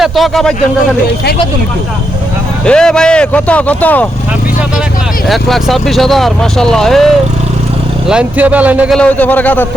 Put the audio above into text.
তো কাবাই দেন খালি। এ ভাই, কত কত? 1,26,000। মাশাল্লাহ। এ লাইন থেকে লাইনে গেলে হইতে পারে গাদা।